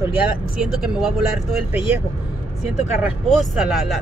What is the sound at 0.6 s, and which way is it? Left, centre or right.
Speech, centre.